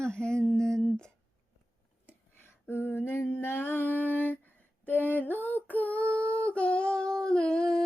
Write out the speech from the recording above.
했는데 우는 날 떼놓고.